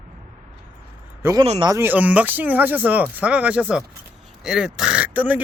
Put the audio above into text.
요거는 나중에 언박싱 하셔서 사가 가셔서 이래 탁 뜯는 게.